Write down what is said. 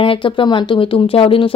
पाण्याचं प्रमाण तुम्ही तुमच्या आवडीनुसार.